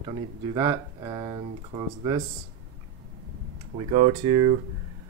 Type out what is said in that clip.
Don't need to do that, and close this. We go to